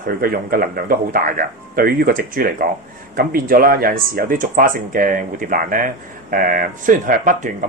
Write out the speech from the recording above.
佢嘅用嘅能量都好大嘅。對於個植株嚟講，咁變咗啦，有陣時有啲續花性嘅蝴蝶蘭咧，雖然佢係不斷咁。